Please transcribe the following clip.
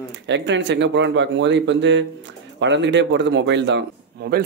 Electronics எங்கே போகலான்னு பார்க்கும்போது இப்போ வந்து வளர்ந்துக்கிட்டே போகிறது மொபைல் தான். மொபைல்.